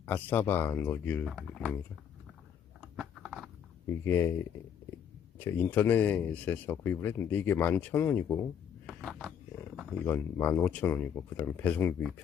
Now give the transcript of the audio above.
아사바 노즐입니다. 이게 저 인터넷에서 구입을 했는데 이게 11,000원이고 이건 15,000원이고 그 다음에 배송비.